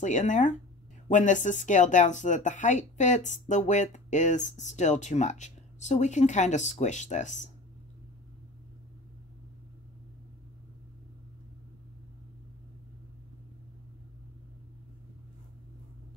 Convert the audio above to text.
In there. When this is scaled down so that the height fits, the width is still too much. So we can kind of squish this.